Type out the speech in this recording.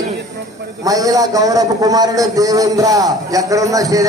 మహిళా గౌరవ కుమారుడు దేవేంద్ర ఎక్కడున్నా.